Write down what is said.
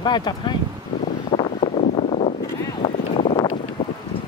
บ้าจัดให้